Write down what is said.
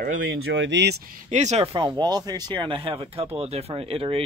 I really enjoy these. These are from Walthers here, and I have a couple of different iterations.